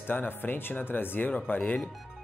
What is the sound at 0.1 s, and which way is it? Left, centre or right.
Speech, left.